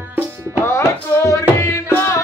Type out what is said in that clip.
गोरी।